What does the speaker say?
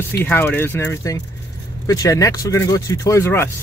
See how it is and everything. But yeah, next we're gonna go to Toys R Us.